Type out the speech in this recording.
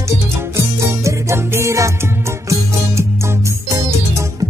Bergembira.